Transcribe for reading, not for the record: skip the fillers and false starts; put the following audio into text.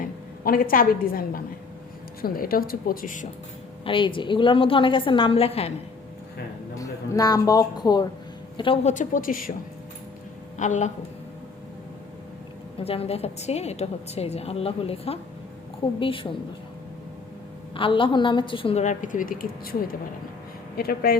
অনেকে চাবির ডিজাইন বানায়, সুন্দর। এটা হচ্ছে 2500। আর এই যে এগুলোর মধ্যে অনেক আছে নাম লেখায় না, হ্যাঁ, নাম বা অক্ষর, এটাও হচ্ছে 2500। আল্লাহ, যে আমি দেখাচ্ছি, এটা হচ্ছে এই যে আল্লাহ লেখা, খুবই সুন্দর। আল্লাহর নামের চেয়ে সুন্দর আর পৃথিবীতে কিচ্ছু হইতে পারে না। এটার প্রাইস।